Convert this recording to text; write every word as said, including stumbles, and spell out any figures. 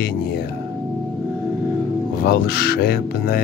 Волшебная.